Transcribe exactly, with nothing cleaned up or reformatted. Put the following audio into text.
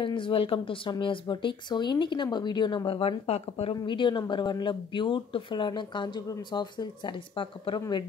Friends, welcome to Ramya's Boutique. So இன்றைக்கி நம்ம video number one பார்க்க போகிறோம். வீடியோ நம்பர் ஒனில் பியூட்டிஃபுல்லான காஞ்சிபுரம் சாஃப்ட் சில்க் சாரீஸ் பார்க்க போகிறோம்.